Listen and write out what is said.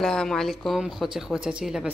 السلام عليكم خوتي خواتاتي، لاباس.